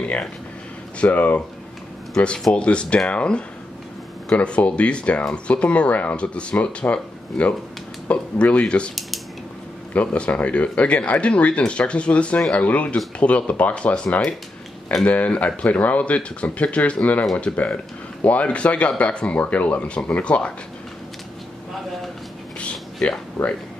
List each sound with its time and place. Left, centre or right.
0.9 s speech: left
2.1 s speech: centre
9.9 s speech: left
22.6 s a sound: left